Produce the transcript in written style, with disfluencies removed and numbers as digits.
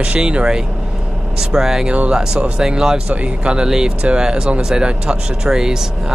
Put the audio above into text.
Machinery, spraying and all that sort of thing. Livestock you can kind of leave to it as long as they don't touch the trees.